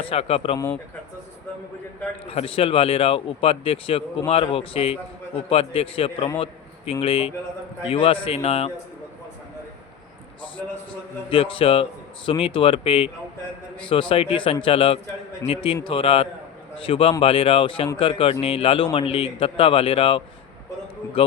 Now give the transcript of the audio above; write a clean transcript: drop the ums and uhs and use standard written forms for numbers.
शाखा प्रमुख हर्षल भालेराव, उपाध्यक्ष कुमार भोक्षे, उपाध्यक्ष प्रमोद पिंगळे, युवा सेना अध्यक्ष सुमित वरपे, सोसायटी संचालक नितीन थोरात, शुभम भालेराव, शंकर कडणे, लालू मंडलिक, दत्ता भालेराव.